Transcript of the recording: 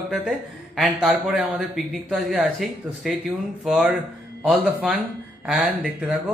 ব্লগটাতে। And তারপরে আমাদের picnic তো আজকে আছেই, তো stay tune for all the fun and দেখতে থাকো।